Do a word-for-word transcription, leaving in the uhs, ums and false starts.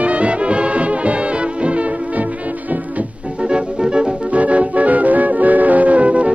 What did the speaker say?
(no speech)